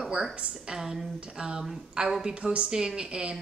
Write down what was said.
It works, and I will be posting in